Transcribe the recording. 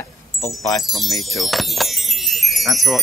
Full 5 from me too. Thanks for watching.